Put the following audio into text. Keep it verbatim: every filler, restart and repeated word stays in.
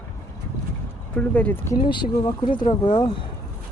블루베리도 기르시고 막 그러더라고요.